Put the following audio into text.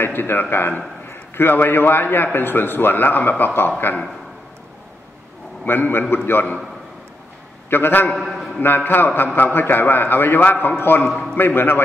จินตนาการ คืออวัยวะแยกเป็นส่วนๆแล้วเอามาประกอบกัน เหมือนหุ่นยนต์ จนกระทั่งนานเข้าทำความเข้าใจว่าอวัยวะของคนไม่เหมือนอวั